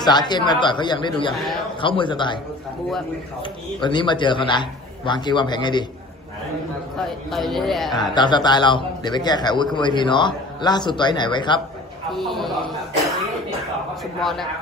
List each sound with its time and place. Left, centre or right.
0.0 s a man's voice: centre
3.4 s a man's voice: centre
7.3 s speech: centre
7.9 s a man's voice: centre
12.1 s speech: centre
14.0 s speech: centre